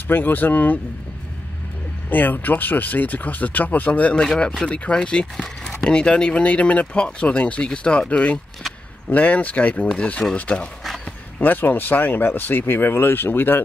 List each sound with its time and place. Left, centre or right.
0.1 s speech: left
2.0 s speech: left
4.1 s speech: centre
4.6 s speech: left
11.4 s speech: left